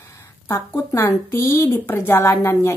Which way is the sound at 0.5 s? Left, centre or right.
Left.